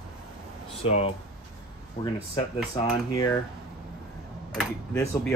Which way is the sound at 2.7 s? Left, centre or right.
Centre.